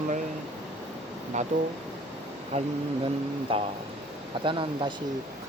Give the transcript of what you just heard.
나도 받는다. 바다는 다시.